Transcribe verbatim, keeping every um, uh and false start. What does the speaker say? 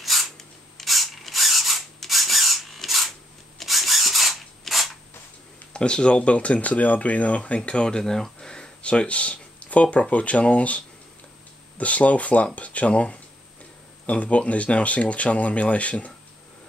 This is all built into the Arduino encoder now. So it's four propo channels, the slow flap channel, and the button is now single channel emulation.